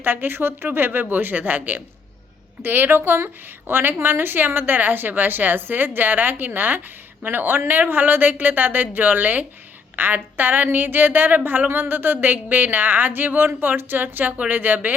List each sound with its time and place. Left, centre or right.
0.0 s a woman's voice: right